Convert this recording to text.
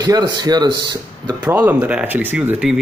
Here is the problem that I actually see with the TV.